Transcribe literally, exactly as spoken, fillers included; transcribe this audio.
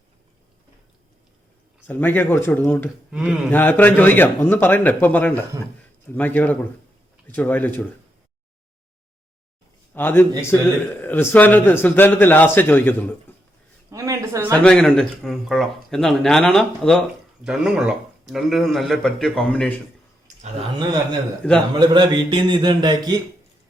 സൽമയ്ക്ക് കുറച്ച് കൊടു നോട്ട്. ഞാൻ അഭിപ്രായം ചോദിക്കാം, ഒന്നും പറയണ്ട, ഇപ്പം പറയണ്ട. സൽമായ്ക്ക് കൂടെ കൊടു, വെച്ചോട്, വായിൽ വെച്ചോട്. ആദ്യം സു- റിസ്വാന്റെ അടുത്ത്, സുൽത്താന്റെ അടുത്ത് ലാസ്റ്റേ ചോദിക്കത്തുള്ളൂ. എങ്ങനെയുണ്ട് സൽമാൻ? സൽമ എങ്ങനെയുണ്ട്? ഉം, കൊള്ളാം. എന്താണ്, ഞാനാണോ അതോ? രണ്ടും കൊള്ളാം, രണ്ടും നല്ല പറ്റിയ കോമ്പിനേഷൻ. അതാണ് പറഞ്ഞത്, നമ്മളിവിടെ വീട്ടിൽ നിന്ന് ഇത് ഉണ്ടാക്കി.